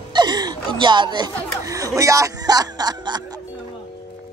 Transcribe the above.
Nangyari. Uy, ah.